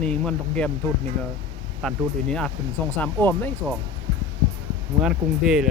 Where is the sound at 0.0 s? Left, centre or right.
Centre.